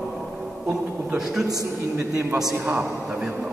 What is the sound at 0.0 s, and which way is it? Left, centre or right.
Music, centre.